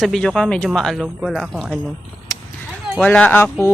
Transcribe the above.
Sa video ka, medyo maalog. Wala akong ano. Wala ako.